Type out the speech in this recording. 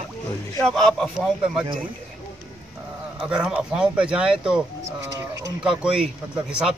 अब आप अफवाहों पे मत जाइए। अगर हम अफवाहों पे जाएं तो उनका कोई मतलब हिसाब।